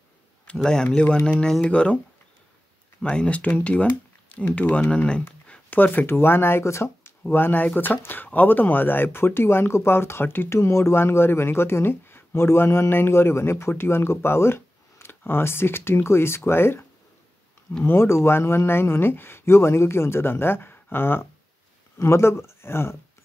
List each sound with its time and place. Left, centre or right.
0.5 s speech: centre
0.8 s speech: left
3.0 s speech: centre; by 16.8 s left
17.8 s speech: left